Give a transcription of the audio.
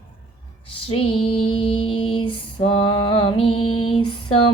Shri Swami.